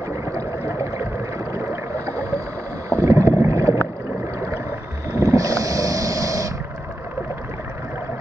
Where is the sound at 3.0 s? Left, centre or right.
Right.